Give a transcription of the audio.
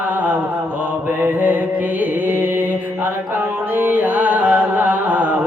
লাভ হবে কি? আর কান্দিয়া লাভ।